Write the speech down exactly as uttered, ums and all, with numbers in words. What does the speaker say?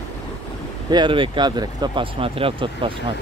Первый кадр. Кто посмотрел, тот посмотрел.